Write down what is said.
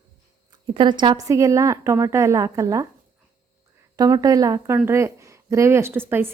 ಈ ಥರ ಚಾಪ್ಸಿಗೆಲ್ಲ ಟೊಮೆಟೊ ಎಲ್ಲ ಹಾಕಲ್ಲ. ಟೊಮೆಟೊ ಎಲ್ಲ ಹಾಕ್ಕೊಂಡ್ರೆ ಗ್ರೇವಿ ಅಷ್ಟು ಸ್ಪೈಸಿ.